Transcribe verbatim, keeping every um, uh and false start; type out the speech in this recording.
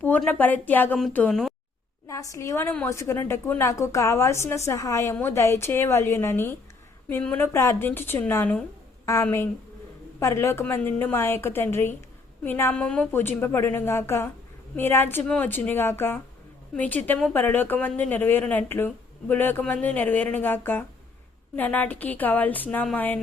పూర్ణ పరిత్యాగముతోనూ నా స్లీవను మోసుకొనుటకు నాకు కావాల్సిన సహాయము దయచేయవలయునని మిమ్మును ప్రార్థించుచున్నాను. ఆమెన్. పరలోకమందుండు మా యొక్క తండ్రి, మీ నామము పూజింపబడునుగాక. మీ రాజ్యము వచ్చునుగాక. మీ చిత్తము పరలోకమందు నెరవేరునట్లు భూలోకమందు నెరవేరునుగాక. నానాటికి కావాల్సిన మా.